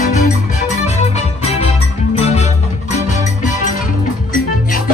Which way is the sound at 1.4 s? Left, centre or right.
Centre.